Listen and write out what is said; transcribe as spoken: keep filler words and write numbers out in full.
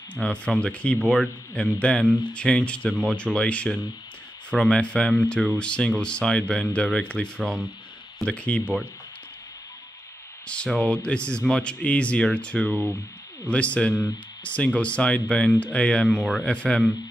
uh, from the keyboard and then change the modulation from F M to single sideband directly from the keyboard. So this is much easier to listen single sideband A M or F M.